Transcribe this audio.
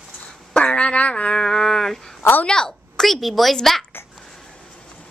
Oh no, Creepy Boy's back.